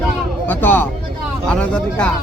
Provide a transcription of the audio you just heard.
কত? 8,000 টাকা।